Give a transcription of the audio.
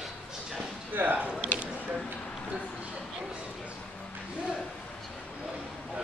Yeah.